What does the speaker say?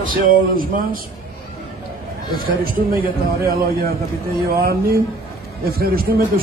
Σε όλους μας. Ευχαριστούμε για τα ωραία λόγια, αγαπητέ Ιωάννη. Ευχαριστούμε τους.